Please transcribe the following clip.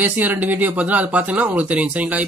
பேசிக்காக ரெண்டு வீடியோ பார்த்தீங்கன்னா அது பார்த்தீங்கன்னா உங்களுக்கு தெரியும், சரிங்களா?